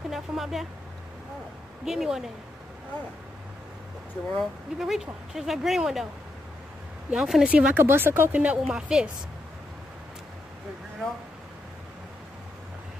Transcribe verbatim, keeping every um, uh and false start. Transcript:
Coconut from up there? Give me one then. You can reach one. There's a green one though. Y'all finna see if I can bust a coconut with my fist.